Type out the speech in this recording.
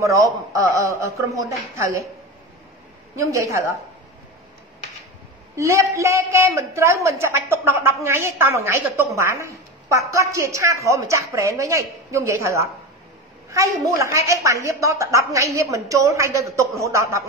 មករកក្រុមហ៊ុនដែរ ត្រូវទេ? ខ្ញុំនិយាយត្រូវអត់? លៀបលេគេមិនត្រូវ មិនចាំបាច់ទុកដល់10ថ្ងៃទេ តាមមួយថ្ងៃក៏ទុកមិនបានដែរ ប្រកាសជាឆាតរកម្ចាស់ brand វិញហើយ។ ខ្ញុំនិយាយត្រូវអត់? ហើយមូលហេតុអីបានលាបដល់តែ10ថ្ងៃលាបមិនចូល ហើយនៅតែទុករហូតដល់10